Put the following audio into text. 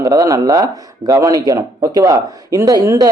நல்லா கவனிக்கணும். ஓகேவா? இந்த இந்த